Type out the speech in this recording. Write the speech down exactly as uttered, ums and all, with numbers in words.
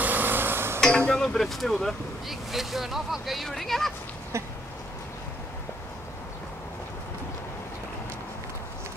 Fikk jeg noe brøst i hodet. Ikke kjør nå, faen, skal jeg juling, eller?